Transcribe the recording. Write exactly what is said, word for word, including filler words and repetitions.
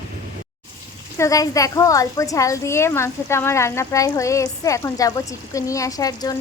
তো গাইজ দেখো, অল্প ঝাল দিয়ে মাংসটা আমার রান্না প্রায় হয়ে এসছে। এখন যাবো চিকুকে নিয়ে আসার জন্য।